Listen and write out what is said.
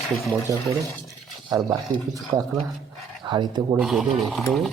খুব মজা করে। আর বাকি কিছু কাঁকড়া হাঁড়িতে করে বেঁধে রেখে দেবো।